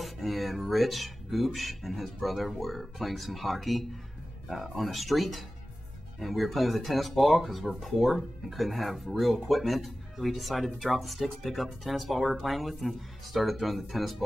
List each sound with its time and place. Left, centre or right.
0.0 s speech: centre